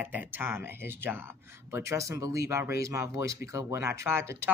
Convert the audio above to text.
At that time at his job. But trust and believe I raised my voice because when I tried to talk.